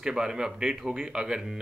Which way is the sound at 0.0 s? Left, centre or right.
Centre.